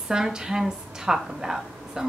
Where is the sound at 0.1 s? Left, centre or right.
Centre.